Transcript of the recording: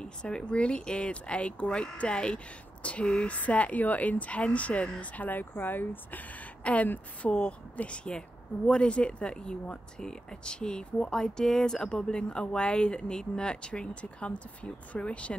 So it really is a great day to set your intentions, hello crows, for this year. What is it that you want to achieve? What ideas are bubbling away that need nurturing to come to fruition?